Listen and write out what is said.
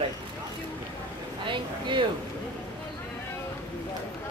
Thank you.